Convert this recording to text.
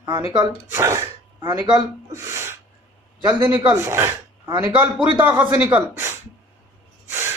हाँ निकल, हाँ निकल, जल्दी निकल, हाँ निकल, पूरी ताकत से निकल।